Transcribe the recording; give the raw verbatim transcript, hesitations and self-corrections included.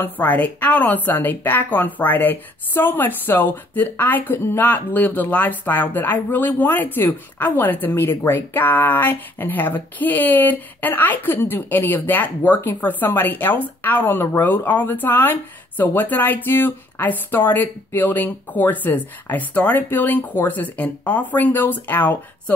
Friday, out on Sunday, back on Friday, so much so that I could not live the lifestyle that I really wanted to. I wanted to meet a great guy and have a kid, and I couldn't do any of that working for somebody else out on the road all the time. So what did I do? I started building courses. I started building courses and offering those out so